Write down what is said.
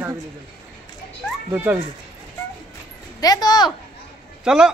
दो चाबी दे। दे दो। चलो।